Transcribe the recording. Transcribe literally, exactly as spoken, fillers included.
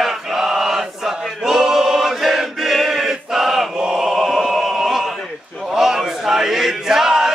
Будем бить того. Он стоит.